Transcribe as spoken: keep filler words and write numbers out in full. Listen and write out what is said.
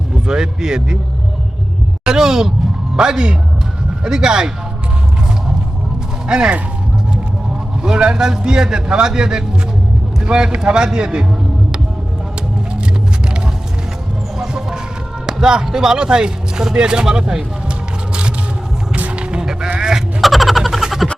বুঝাই দিয়ে দি। রুল ভাইজি, এদিকে আয়। এনে গরুটা তাহলে দিয়ে দে, থাবা দিয়ে দে, এবার একটু থাবা দিয়ে দে। যা, তুই ভালো থাই, তোর দিয়ে দিলাম, ভালো থাই।